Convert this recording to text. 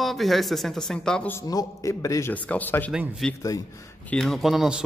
R$ 9,60 no Ebrejas, que é o site da Invicta aí, que quando lançou